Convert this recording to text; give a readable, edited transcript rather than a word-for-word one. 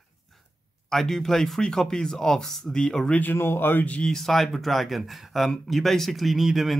I do play 3 copies of the original OG Cyber Dragon. You basically need him in